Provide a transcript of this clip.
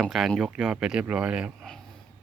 ทำการยกยอดไปเรียบร้อยแล้ว